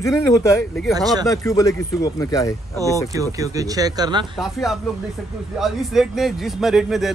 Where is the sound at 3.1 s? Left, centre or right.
Centre.